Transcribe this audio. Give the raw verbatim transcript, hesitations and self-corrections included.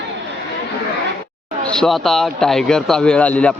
So आता टायगरचा वेळ आलेला.